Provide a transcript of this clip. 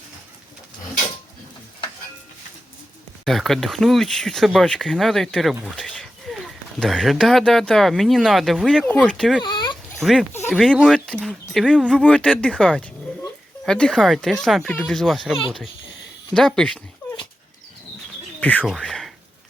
Так, отдохнули чуть-чуть собачкой, надо идти работать. Даже, да, мені надо, ви як хочете, ви будете отдыхать. Отдыхайте, я сам піду без вас работать. Да, Пишний? Пішов я.